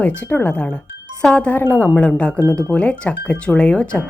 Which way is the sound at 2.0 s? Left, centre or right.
Left.